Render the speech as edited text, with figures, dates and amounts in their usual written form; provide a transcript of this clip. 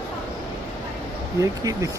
ये कि देखिए।